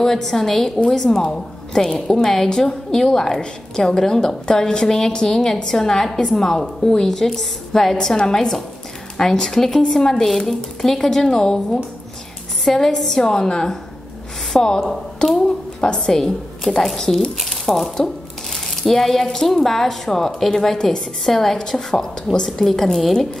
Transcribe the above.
Eu adicionei o small, tem o médio e o large, que é o grandão. Então a gente vem aqui em adicionar small widgets, vai adicionar mais um. A gente clica em cima dele, clica de novo, seleciona foto, passei, que tá aqui, foto. E aí aqui embaixo, ó, ele vai ter esse Select Photo. Você clica nele.